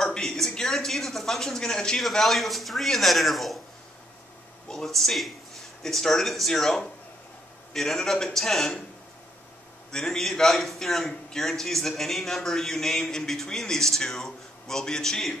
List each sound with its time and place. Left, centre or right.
0.0 s speech: centre
2.0 s speech: centre
4.6 s a man's voice: centre
9.8 s a man's voice: centre